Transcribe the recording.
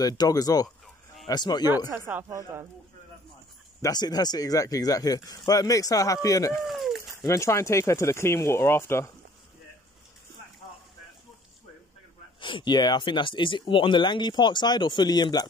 The dog as well. That's not your. Herself, hold on. That's it, exactly. Well, it makes her happy, innit? We're going to try and take her to the clean water after. Yeah, I think that's... Is it what, on the Langley Park side or fully in Black